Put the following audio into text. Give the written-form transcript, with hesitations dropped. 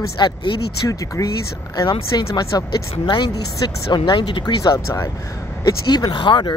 Was at 82 degrees, and I'm saying to myself, it's 96 or 90 degrees outside. It's even hotter.